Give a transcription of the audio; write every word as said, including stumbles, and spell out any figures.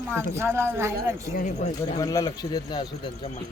माणसाला नाही लक्ष. गरिबांना लक्ष देत नाही असं त्यांचं म्हणणं.